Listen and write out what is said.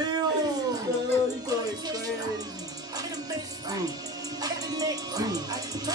You going crazy.